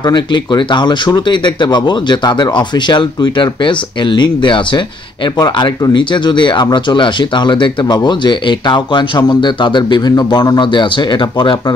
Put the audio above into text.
বাটনে ক্লিক করি তাহলে শুরুতেই দেখতে পাবো যে তাদের official Twitter page এর লিঙ্ক দেওয়া আছে। এরপর আরেকটু নিচে যদি আমরা চলে আসি তাহলে দেখতে পাবো যে এই টাও কয়েন সম্বন্ধে তাদের বিভিন্ন বর্ণনা দেওয়া আছে। এটা পরে আপনারা